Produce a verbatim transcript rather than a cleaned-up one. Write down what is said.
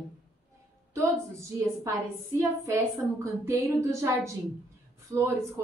Todos os dias parecia festa no canteiro do jardim. Flores.